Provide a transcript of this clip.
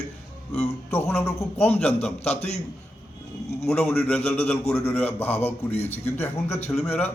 তখন আমরা খুব কম জানতাম, তাতেই মোটামুটি রেজাল্ট টেজাল্ট করে টোরে ভাবা করিয়েছি। কিন্তু এখনকার ছেলেমেয়েরা।